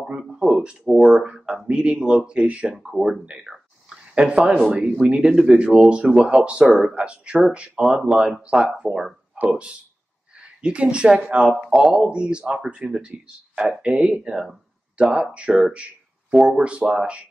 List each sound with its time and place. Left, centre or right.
0.4 s speech: centre
0.8 s speech: centre
1.1 s speech: centre
2.7 s speech: centre
3.9 s a sound: right
4.7 s speech: centre
6.1 s speech: centre
6.4 s speech: centre
11.5 s speech: centre
11.9 s speech: right
13.6 s speech: centre